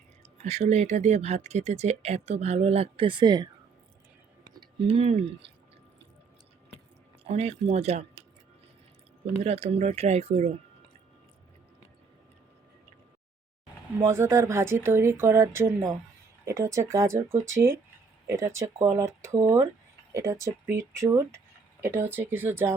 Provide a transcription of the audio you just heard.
আসলে এটা দিয়ে ভাত খেতে যে এত ভালো লাগতেছে, অনেক মজা। বন্ধুরা, তোমরাও ট্রাই করো। মজাদার ভাজি তৈরি করার জন্য এটা হচ্ছে গাজর কুচি, এটা হচ্ছে কলার থোর, এটা হচ্ছে বিটরুট, এটা হচ্ছে কিছু জাম।